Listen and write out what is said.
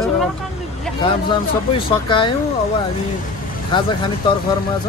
कामसाम सबै सकायौँ, अब हामी खाजा खाने तर्खरमा छौँ।